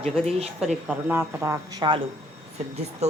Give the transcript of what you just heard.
Jagadeeswari కరుణాకటాక్షాలు సిద్ధిస్తూ.